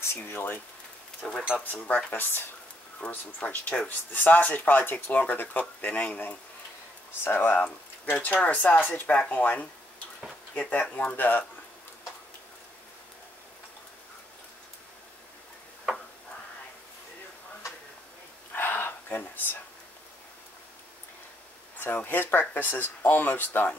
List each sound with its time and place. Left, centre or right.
0.0 s speech: left
1.2 s speech: centre
1.6 s speech: left
18.5 s a sound: left
21.7 s speech: left